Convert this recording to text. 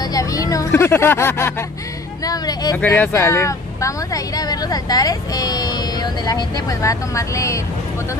Ya vino. No, hombre, no quería salir. Vamos a ir a ver los altares, donde la gente pues va a tomarle fotos.